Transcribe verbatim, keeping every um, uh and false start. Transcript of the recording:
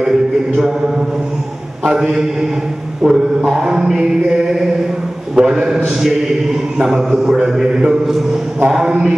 இருக்கின்றோம். அது ஒரு ஆன்மீக வளர்ச்சியை நமக்கு கூட வேண்டும். ஆன்மீக.